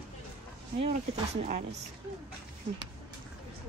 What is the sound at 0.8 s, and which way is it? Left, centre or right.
Speech, centre.